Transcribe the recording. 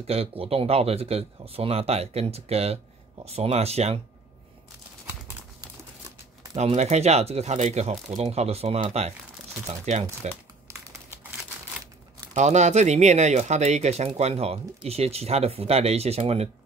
这个果冻套的这个收纳袋跟这个收纳箱。那我们来看一下这个它的一个果冻套的收纳袋是长这样子的。好，那这里面呢有它的一个相关一些其他的附带的一些相关的。